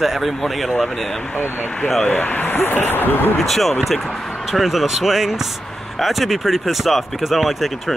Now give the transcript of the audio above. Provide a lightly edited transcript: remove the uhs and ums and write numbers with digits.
Every morning at 11 a.m. Oh my god. Oh yeah. We'll be chilling. We take turns on the swings. I actually be pretty pissed off because I don't like taking turns.